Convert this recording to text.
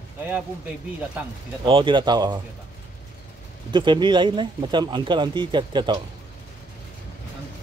Saya pun baby datang, tidak tahu. Oh, tidak tahu. Ah. Tidak tahu. Itu family lain eh. Macam uncle auntie tidak tahu.